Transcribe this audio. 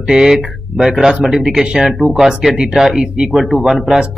Take by cross multiplication 2 cos square theta is equal to 1 plus.